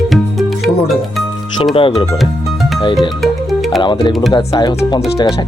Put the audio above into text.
16 টাকা। 16 টাকা করে পড়ে। এই রে আল্লাহ। আর আমাদের এগুলো কাজ চাই হচ্ছে 50 টাকা, 60।